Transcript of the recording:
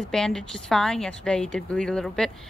His bandage is fine. Yesterday he did bleed a little bit.